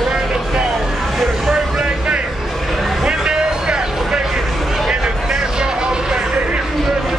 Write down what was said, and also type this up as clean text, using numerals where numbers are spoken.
Round of applause to the first black man, Wendell Scott, for making it in the National Hall of Fame.